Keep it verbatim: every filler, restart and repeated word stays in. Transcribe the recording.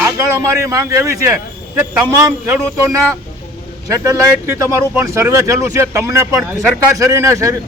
આગળ અમારી માંગ એવી છે કે તમામ ખેડૂતોના સેટેલાઇટથી તમારું પણ સર્વે થયેલું છે, તમને પણ સરકારશ્રીને.